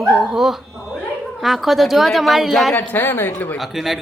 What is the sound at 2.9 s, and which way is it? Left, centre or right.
Speech, left.